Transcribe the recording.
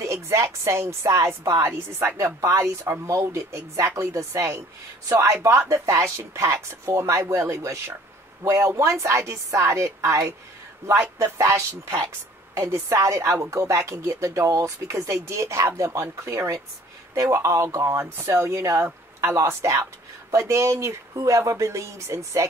The exact same size bodies. It's like their bodies are molded exactly the same. So I bought the fashion packs for my WellieWisher. Well, once I decided I liked the fashion packs and decided I would go back and get the dolls because they did have them on clearance, they were all gone. So, you know, I lost out. But then whoever believes in second